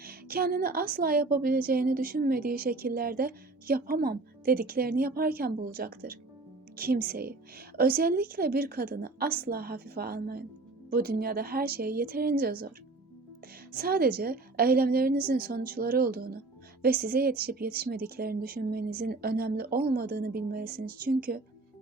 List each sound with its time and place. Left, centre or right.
0.0 s a woman's voice: centre
13.7 s a woman's voice: centre